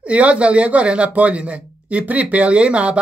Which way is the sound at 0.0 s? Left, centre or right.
Right.